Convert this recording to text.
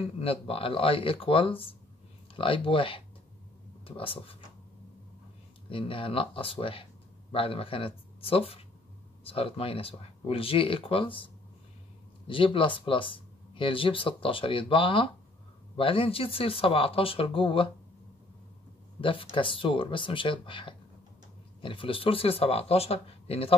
نطبع ال i equals، ال i بواحد تبقى صفر، لأنها نقص واحد، بعد ما كانت صفر صارت minus واحد. وال j equals j plus plus، هي ال j ب16، يطبعها وبعدين j تصير 17 جوه ده في ك store، بس مش هيطبع حاجة، يعني في ال store تصير 17 لأن طبعا.